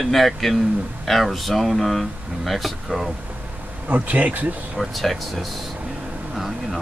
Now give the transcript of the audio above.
Redneck in Arizona, New Mexico. Or Texas. Or Texas. Yeah, you know.